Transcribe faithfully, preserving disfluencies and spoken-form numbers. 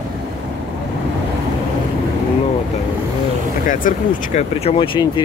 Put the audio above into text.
Ну, вот, такая церквушечка, причем очень интересная.